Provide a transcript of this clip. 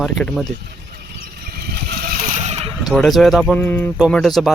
मार्केटमध्ये. थोड्याच वेळात आपण टोमॅटोचं.